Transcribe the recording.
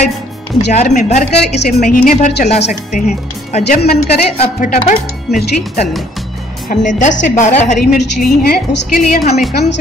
Jar में भरकर इसे महीने भर चला सकते हैं और जब मन करे आप फटाफट मिर्ची तल लें। हमने 10 से 12 हरी मिर्च ली हैं। उसके लिए हमें कम से